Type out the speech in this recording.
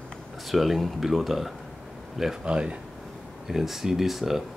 Swelling below the left eye. You can see this.